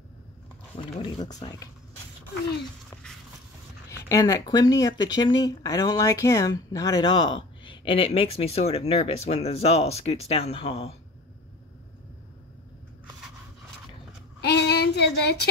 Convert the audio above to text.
Wonder what he looks like. Yeah. And that Quimney up the chimney, I don't like him, not at all. And it makes me sort of nervous when the Zoll scoots down the hall. And into the